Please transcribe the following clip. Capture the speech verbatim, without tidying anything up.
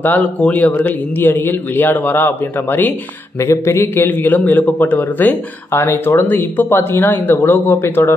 கோலி அவர்கள் இந்திய அணியில் விளையாடுவாரா அப்படின்ற மாதிரி மிகப்பெரிய கேள்விகளும் எழுப்பப்பட்டு வருது. அதனைத் தொடர்ந்து இப்போ பார்த்தீங்கன்னா இந்த உலகக்கோப்பை தொடர்.